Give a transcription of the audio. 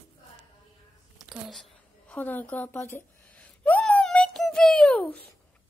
Guys, hold on, I got budget. No more making videos!